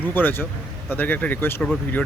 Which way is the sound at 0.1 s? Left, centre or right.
Left.